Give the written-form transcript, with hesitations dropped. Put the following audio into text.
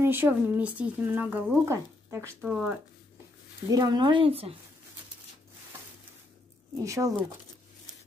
Еще вместить немного лука, так что берем ножницы, еще лук.